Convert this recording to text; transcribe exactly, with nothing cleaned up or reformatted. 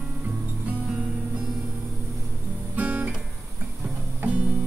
(no speech)